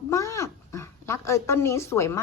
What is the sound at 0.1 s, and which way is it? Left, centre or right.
Speech, centre.